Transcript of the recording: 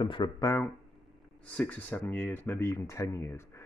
Them for about 6 or 7 years, maybe even 10 years.